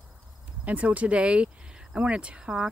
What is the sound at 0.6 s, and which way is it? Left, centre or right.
Speech, right.